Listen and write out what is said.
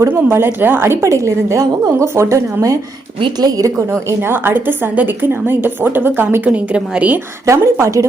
குடும்பம் வளர்ற அடிப்படையிலிருந்து அவங்கவுங்க ஃபோட்டோ நாம வீட்டில் இருக்கணும். ஏன்னா அடுத்த சந்ததிக்கு நாம இந்த ஃபோட்டோவை காமிக்கணுங்கிற மாதிரி ரமணி பாட்டியோட.